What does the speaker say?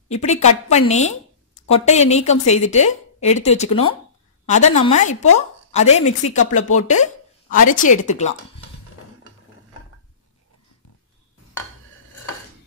இப்படி கட் பண்ணி கொட்டையை நீக்கம் செய்துட்டு எடுத்து வச்சுக்கணும். அதை நம்ம இப்போ அதே மிக்சி கப்பில் போட்டு அரைச்சி எடுத்துக்கலாம்.